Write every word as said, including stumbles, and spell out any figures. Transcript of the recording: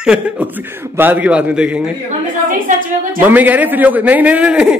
बाद की बात में देखेंगे। मम्मी सोच रही सच में कुछ मम्मी कह रही है फ्री हो नहीं नहीं नहीं नहीं।